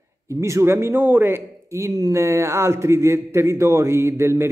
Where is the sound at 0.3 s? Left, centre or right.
Right.